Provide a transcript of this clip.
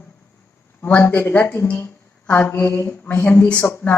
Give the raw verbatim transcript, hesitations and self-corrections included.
ಒಂದೆಲಗ ತಿನ್ನಿ, ಹಾಗೆ ಮೆಹಂದಿ ಸೊಪ್ಪನ್ನ.